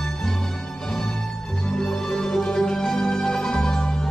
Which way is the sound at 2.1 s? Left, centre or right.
Centre.